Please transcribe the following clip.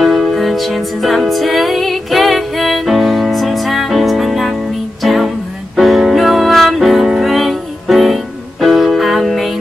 The chances I'm taking sometimes might knock me down, but no, I'm not breaking. I may